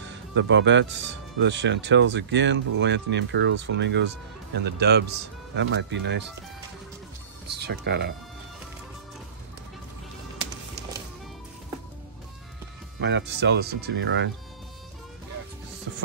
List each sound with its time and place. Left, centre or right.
0.1 s speech: right
7.4 s speech: right
13.0 s speech: right